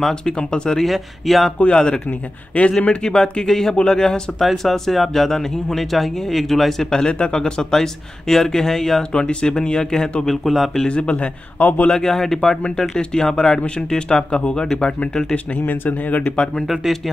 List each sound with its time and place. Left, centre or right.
0.1 s speech: left
0.7 s speech: centre
1.6 s speech: left
3.0 s speech: centre
4.4 s speech: centre
6.9 s speech: left
9.1 s speech: left
10.2 s speech: centre
10.9 s speech: left
11.5 s speech: left
11.9 s speech: centre
15.6 s speech: left
16.2 s speech: left
16.6 s speech: centre